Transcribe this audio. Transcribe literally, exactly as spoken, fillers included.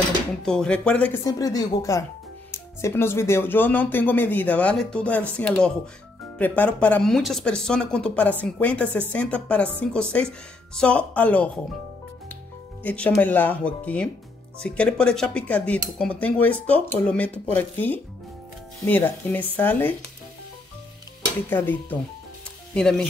Punto. Recuerda que siempre digo acá, siempre nos videos, yo no tengo medida, ¿vale? Todo así al ojo. Preparo para muchas personas, quanto para cincuenta, sesenta, para cinco o seis, só al ojo. Echamos el ajo aquí. Si quiere puede echar picadito. Como tengo esto, pues lo meto por aquí. Mira, y me sale picadito. Mira, mi